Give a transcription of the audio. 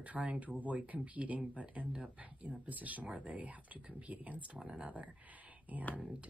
Trying to avoid competing, but end up in a position where they have to compete against one another. And